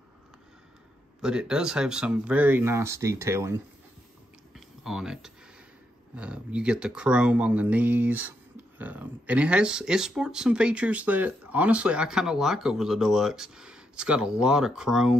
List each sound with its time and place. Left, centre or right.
1.2 s speech: centre
4.6 s a sound: centre
6.1 s speech: centre